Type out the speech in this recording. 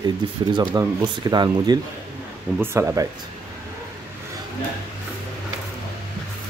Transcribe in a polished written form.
ال deep freezer ده نبص كده على الموديل ونبص على الأبعاد.